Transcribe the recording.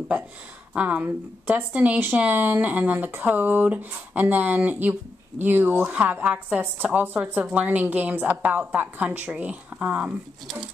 But destination, and then the code, and then you have access to all sorts of learning games about that country.